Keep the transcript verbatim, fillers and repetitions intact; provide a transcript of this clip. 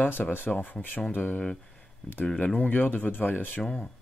Ça va se faire en fonction de, de la longueur de votre variation.